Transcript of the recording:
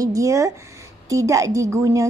Dia tidak digunakan.